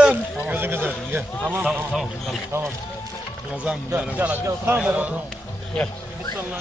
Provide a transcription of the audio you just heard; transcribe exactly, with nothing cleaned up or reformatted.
Gözünüz aydın gel. Tamam tamam tamam. Tamam. Ramazan mübarek olsun. Gel gel. Tamam. Gel.